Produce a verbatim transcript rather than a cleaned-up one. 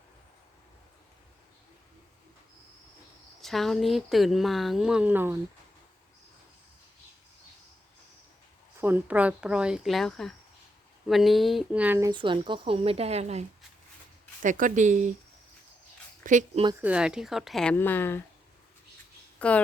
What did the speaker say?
เช้านี้ตื่นมาง่วงนอน ฝนปรอยๆอีกแล้วค่ะ วันนี้งานในสวนก็คงไม่ได้อะไร แต่ก็ดี พริกมะเขือที่เขาแถมมา ก็